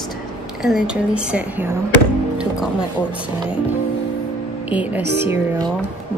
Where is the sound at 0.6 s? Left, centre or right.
Centre.